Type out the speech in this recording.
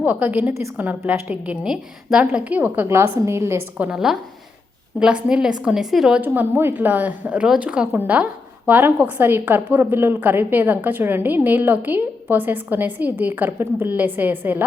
ఒక గిన్నె తీసుకున్నారు, ప్లాస్టిక్ గిన్నె. దాంట్లోకి ఒక గ్లాసు నీళ్ళు వేసుకోనాలా. గ్లాస్ నీళ్ళు వేసుకొనేసి రోజు మనము ఇట్లా రోజు కాకుండా వారానికి ఒకసారి ఈ కర్పూర బిల్లులు కరిగిపోయేదాకా చూడండి నీళ్ళలోకి పోసేసుకొనేసి ఇది కర్పూరం బిల్లు వేసేసేలా.